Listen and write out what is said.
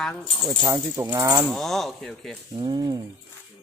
ก็ช้างที่ตกงาน อ๋อโอเคโอเค อืม